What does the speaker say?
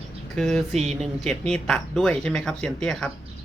คือ 417 นี่ตัดด้วยใช่ไหมครับเซียนเตี้ยครับ